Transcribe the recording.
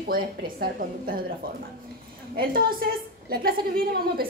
Puede expresar conductas de otra forma. Entonces, la clase que viene vamos a empezar.